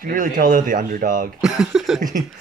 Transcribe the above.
You can really tell they're the underdog.